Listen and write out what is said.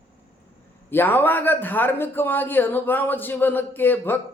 ಯಾವಾಗ ಧಾರ್ಮಿಕವಾಗಿ ಅನುಭವ ಜೀವನಕ್ಕೆ ಭಕ್ತಿ.